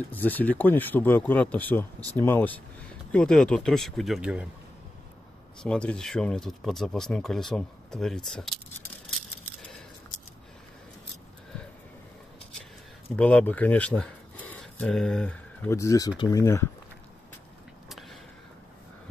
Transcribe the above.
Засиликонить, чтобы аккуратно все снималось. И вот этот вот тросик выдергиваем. Смотрите, что у меня тут под запасным колесом творится. Была бы, конечно, вот здесь вот у меня.